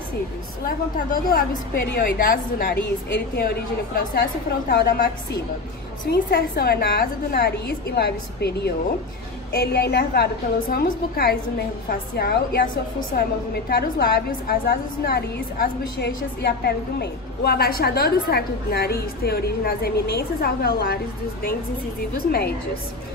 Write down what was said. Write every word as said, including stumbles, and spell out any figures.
Cílios. O levantador do lábio superior e da asa do nariz, ele tem origem no processo frontal da maxila. Sua inserção é na asa do nariz e lábio superior. Ele é inervado pelos ramos bucais do nervo facial e a sua função é movimentar os lábios, as asas do nariz, as bochechas e a pele do mento. O abaixador do septo do nariz tem origem nas eminências alveolares dos dentes incisivos médios.